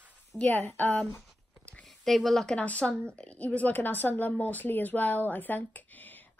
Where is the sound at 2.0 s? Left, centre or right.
Centre.